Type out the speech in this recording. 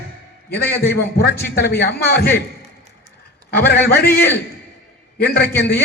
இதய தெய்வம் புரட்சி தலைவி அம்மா அவர்கள் வழியில் இன்றைக்கு இந்த.